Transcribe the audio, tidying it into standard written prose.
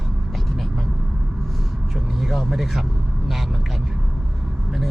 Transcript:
ไปที่ไหนมั่ง ช่วงนี้ก็ไม่ได้ขับนานเหมือนกัน ไม่แน่